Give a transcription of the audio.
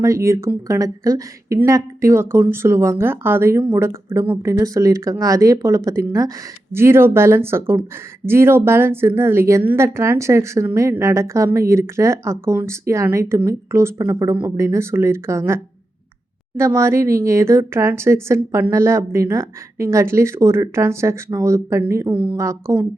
இருக்கும் கணக்குகள், inactive account சொல்லுவாங்க, அதையும் முடக்கப்படும் அப்படின்னு சொல்லியிருக்காங்க. அதே போல் பார்த்திங்கன்னா zero balance account, zero balance இருந்து அதில் எந்த டிரான்சாக்ஷனுமே நடக்காமல் இருக்கிற அக்கௌண்ட்ஸ் அனைத்துமே க்ளோஸ் பண்ணப்படும் அப்படின்னு சொல்லியிருக்காங்க. இந்த மாதிரி நீங்கள் எதுவும் டிரான்சாக்ஷன் பண்ணலை அப்படின்னா நீங்கள் அட்லீஸ்ட் ஒரு டிரான்சாக்ஷனாவது பண்ணி உங்கள் அக்கௌண்ட்.